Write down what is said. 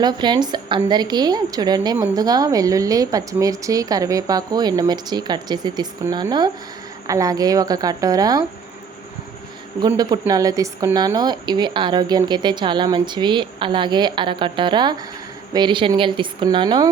Hello friends, అందరికీ చూడండి, ముందుగా వెల్లుల్లి, పచ్చిమిర్చి, కరివేపాకు, ఎండుమిర్చి కట్ చేసి తీసుకున్నాను. అలాగే ఒక కటోరా గుండు పుట్నాలు తీసుకున్నాను. ఇవి ఆరోగ్యానికి అయితే చాలా మంచివి. అలాగే అర కటోరా వేరుశనగలు తీసుకున్నాను.